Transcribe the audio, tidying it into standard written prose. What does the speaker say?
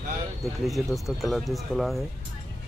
देख लीजिए दोस्तों, कलर खुला है।